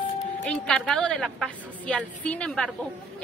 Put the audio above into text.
Encargado de la paz social. Sin embargo,